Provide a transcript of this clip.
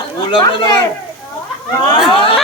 Ulam na naman.